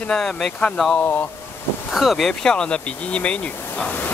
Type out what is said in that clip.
现在没看着特别漂亮的比基尼美女啊。